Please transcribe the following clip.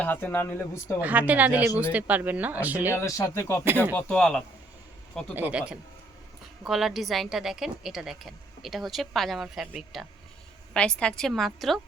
হাতে না নিলে বুঝতে পারবেন। হাতে না দিলে বুঝতে পারবেন না আসলে অরিজিনালের সাথে কপিটা কত আলাদা, কত তফাৎ। দেখেন গলার ডিজাইনটা দেখেন, এটা দেখেন, এটা হচ্ছে পাজামার ফ্যাব্রিকটা। প্রাইস থাকছে মাত্র